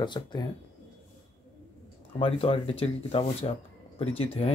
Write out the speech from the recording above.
कर सकते हैं। हमारी तो आर्किटेक्चर की किताबों से आप परिचित हैं।